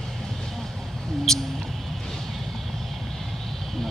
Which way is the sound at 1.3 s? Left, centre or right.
Centre.